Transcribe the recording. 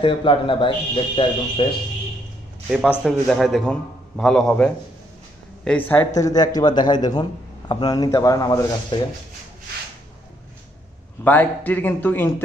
থেকে Platina bike দেখতে একদম ফ্রেশ। এই পাশ থেকে যদি দেখাই দেখুন ভালো হবে। এই সাইড থেকে যদি একটিবার দেখাই দেখুন, আপনারা নিতে পারেন আমাদের কাছ থেকে। বাইকটির কিন্তু।